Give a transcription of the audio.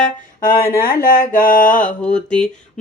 ಅನಲಗಾಹುತಿ.